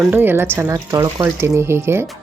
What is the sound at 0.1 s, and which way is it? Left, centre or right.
Speech, right.